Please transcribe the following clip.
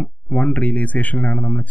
1 റിയലൈസേഷനിലാണ് നമ്മൾ.